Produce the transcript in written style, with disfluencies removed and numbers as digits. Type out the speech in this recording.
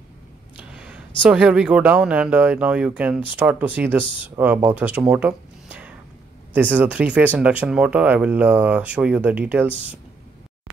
So here we go down, and now you can start to see this bow thruster motor. This is a three-phase induction motor. I will show you the details.